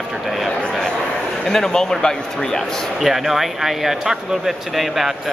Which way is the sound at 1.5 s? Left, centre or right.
Centre.